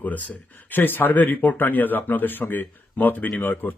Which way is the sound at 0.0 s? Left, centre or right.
Left.